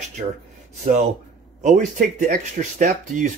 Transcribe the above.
So always take the extra step to use